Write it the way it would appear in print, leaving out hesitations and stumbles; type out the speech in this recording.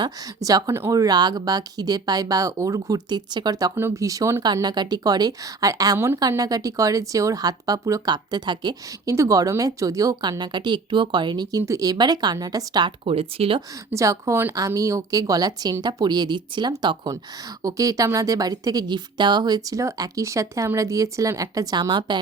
যখন ওর রাগ বা খিদে পায় বা ওর ঘুরতে ইচ্ছে করে তখন ও ভীষণ কান্নাকাটি করে, আর এমন কান্নাকাটি করে যে ওর হাত পা পুরো কাঁপতে থাকে। কিন্তু গরমে যদিও কান্নাকাটি একটুও করেনি, কিন্তু এবারে কান্নাটা স্টার্ট করেছিল যখন আমি ওকে গলার চেনটা পরিয়ে দিচ্ছিলাম তখন। ওকে এটা আমাদের বাড়ির থেকে গিফট দেওয়া হয়েছিল, একই সাথে আমরা দিয়েছিলাম একটা জামা প্যান্ট।